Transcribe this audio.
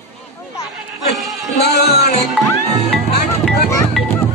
Nah,